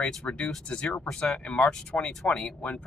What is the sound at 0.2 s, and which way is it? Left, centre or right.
Speech, centre.